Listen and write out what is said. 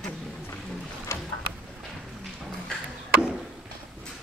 (no speech)